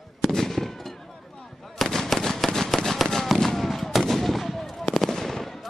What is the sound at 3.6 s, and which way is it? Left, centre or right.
Fireworks, centre.